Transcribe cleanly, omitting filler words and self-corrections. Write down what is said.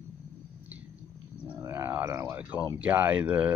I don't know what they call them, gay, the